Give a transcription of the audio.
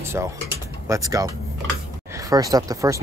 So let's go. First up, the first